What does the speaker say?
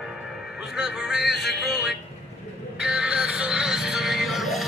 Was never easy growing, and that's all news to me.